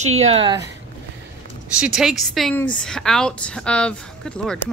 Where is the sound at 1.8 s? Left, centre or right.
Centre.